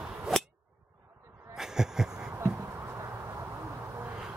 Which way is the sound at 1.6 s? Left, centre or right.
Centre.